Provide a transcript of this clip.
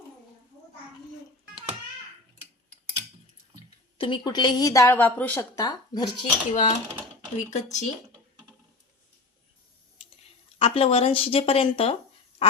तुम्ही कुठलीही डाळ वापरू शकता, घरची किंवा विकतची. आपलं वरण शिजेपर्यंत.